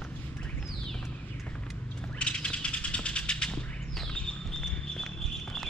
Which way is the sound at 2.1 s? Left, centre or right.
Left.